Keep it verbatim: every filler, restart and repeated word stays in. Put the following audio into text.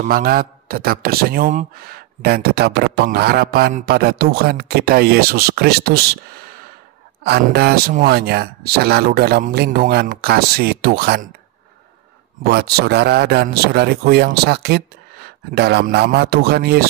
Semangat, tetap tersenyum, dan tetap berpengharapan pada Tuhan kita Yesus Kristus. Anda semuanya selalu dalam lindungan kasih Tuhan. Buat saudara dan saudariku yang sakit, dalam nama Tuhan Yesus.